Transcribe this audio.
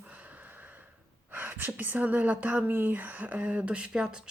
Przypisane latami doświadczeń.